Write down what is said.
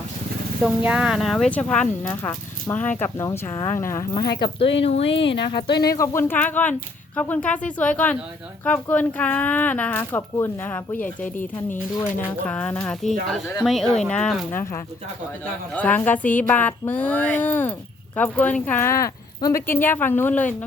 ส่งยานะคะเวชภัณฑ์นะคะ มาให้กับน้องช้างนะคะ มาให้กับตุ้ยนุ้ยนะคะ ตุ้ยนุ้ยขอบคุณค่ะก่อน ขอบคุณค่ะสวยๆก่อน ขอบคุณค่ะนะคะ ขอบคุณนะคะ ผู้ใหญ่ใจดีท่านนี้ด้วยนะคะนะคะ ที่ไม่เอ่ยนามนะคะ สังกะสีบาทมือ ขอบคุณค่ะมันไปกินหญ้าฝั่งนู้นเลย